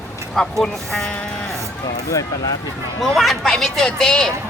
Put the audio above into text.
ขอบคุณค่ะ ต่อด้วยปลาร้าเผ็ดน้อย เมื่อวานไปไม่เจอเจ้